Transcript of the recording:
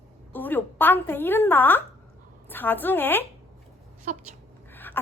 우리 오빠한테 이른다. 자중해. 섭쳐.